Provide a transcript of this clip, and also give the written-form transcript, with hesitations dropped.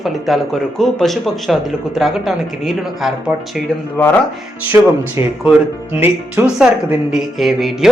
ఫలితాల కొరకు పశుపక్షాదులకు త్రాగటానికి నీళ్లను ఏర్పాటు చేయడం ద్వారా శుభం చేకూరుతుంది. చూసారు కదండి ఏ వీడియో.